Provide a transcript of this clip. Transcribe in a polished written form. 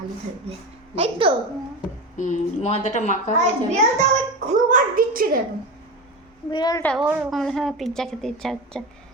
এই তো। ময়দাটা মাখা হয়ে যাবে। বিড়ালটা আবার খুব আর দিচ্ছে কেন? বিড়ালটা ওর মনে হয় পিৎজা খেতে ইচ্ছা হচ্ছে।